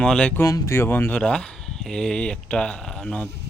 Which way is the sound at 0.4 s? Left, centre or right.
Left.